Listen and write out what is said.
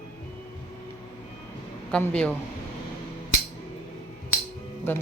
Cambio.